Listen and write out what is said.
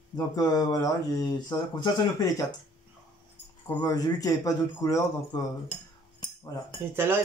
Donc voilà, ça, comme ça, ça nous fait les quatre. Comme j'ai vu qu'il n'y avait pas d'autres couleurs, donc voilà. Et tout à l'heure,